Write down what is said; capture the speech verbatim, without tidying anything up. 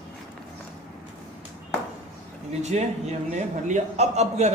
लीजिए, ये हमने भर लिया। अब अब क्या।